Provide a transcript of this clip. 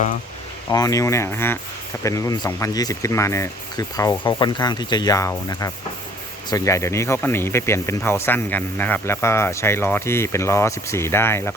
All New เนี่ยนะฮะถ้าเป็นรุ่น 2020 ขึ้นมาเนี่ยคือเพลาเขาค่อนข้างที่จะยาวนะครับ ส่วนใหญ่เดี๋ยวนี้เขาก็หนีไปเปลี่ยนเป็นเพลาสั้นกันนะครับ แล้วก็ใช้ล้อที่เป็นล้อ 14 ได้แล้ว